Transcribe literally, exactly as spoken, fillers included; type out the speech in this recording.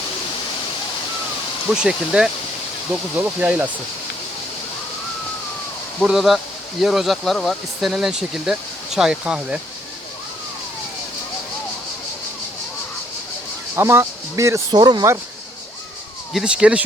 Bu şekilde Dokuzoluk Yaylası. Burada da yer ocakları var. İstenilen şekilde çay, kahve. Ama bir sorun var. Gidiş geliş.